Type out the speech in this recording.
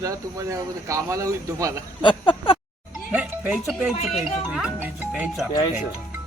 तुम्हाला कामाला होईल तुम्हाला. नाही, प्यायचं प्यायचं प्यायचं प्यायचं प्यायचं प्यायचं. प्यायचं. प्यायचं.